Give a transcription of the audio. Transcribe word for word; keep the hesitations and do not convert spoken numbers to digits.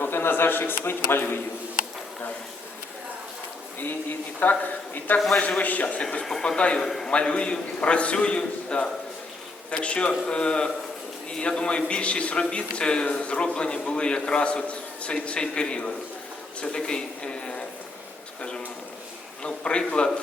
Поки Назарчик спить, малюю. Да. І, і, і, так, і так майже весь час якось попадаю, малюю, працюю. Да. Так що, е, я думаю, більшість робіт це зроблені були якраз от в цей, цей період. Це такий, е, скажімо, ну, приклад.